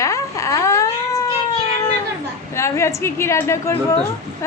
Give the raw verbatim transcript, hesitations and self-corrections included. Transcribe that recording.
আমি আজকে কি রান্না করব?